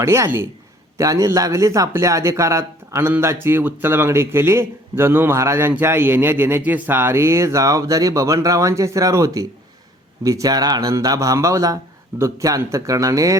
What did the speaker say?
आली. त्यांनी लागलीच आपल्या अधिकारात आनंदाची उच्चलबांगडी केली. जणू महाराजांच्या येण्या देण्याची सारी जबाबदारी बबनरावांच्या शिरावर होती. बिचारा आनंदा भांबावला. दुःखी अंतःकरणाने.